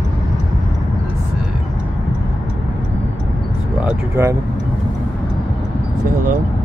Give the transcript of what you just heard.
This is sick. It's Roger driving. Say hello.